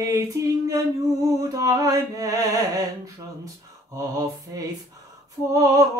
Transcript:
Creating new dimensions of faith for.